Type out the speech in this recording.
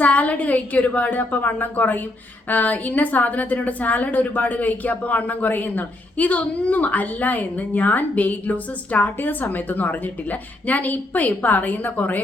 Salad കഴിക്കുക ഒരുപാട്, അപ്പോൾ വണ്ണം കുറയും. ഇന്ന സാധനത്തിനോട് സാലഡ് ഒരുപാട് കഴിക്കുക, അപ്പോൾ വണ്ണം കുറയും എന്നാണ്. ഇതൊന്നും അല്ല എന്ന് ഞാൻ weight loss start ചെയ്ത സമയത്തൊന്നും അറിഞ്ഞിട്ടില്ല. ഞാൻ ഇപ്പം അറിയുന്ന കുറേ.